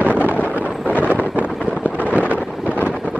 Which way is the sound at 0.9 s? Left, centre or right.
Left.